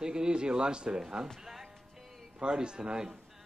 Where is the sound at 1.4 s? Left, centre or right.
Centre.